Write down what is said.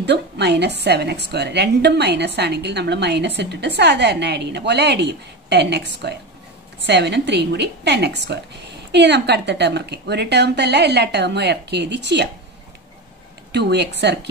ഇതും minus 7x square. രണ്ടും minus ആണെങ്കിൽ നമ്മൾ മൈനസ് ഇട്ടിട്ട് സാധാരണ ആഡ് ചെയ്യുന്ന പോലെ ആഡ് ചെയ്യും. 10x square, സെവനും ത്രീയും കൂടി 10x square. ഇനി നമുക്ക് അടുത്ത ടേം ഇറക്കി, ഒരു ടേം തല്ല, എല്ലാ ടേമും ഇറക്കി എഴുതി ചെയ്യാം. 2x ഇറക്കി.